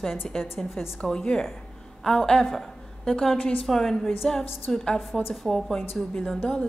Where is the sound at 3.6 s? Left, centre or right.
Centre.